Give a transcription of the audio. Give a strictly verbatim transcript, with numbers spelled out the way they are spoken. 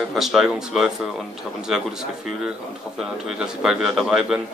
Versteigungsläufe und habe ein sehr gutes Gefühl und hoffe natürlich, dass ich bald wieder dabei bin.